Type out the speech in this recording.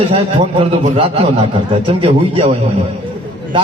સાહેબ ફોન કરજો, પણ રાતનો ના કરતા, જેમ કે હુઈ ગયા હોય અમે.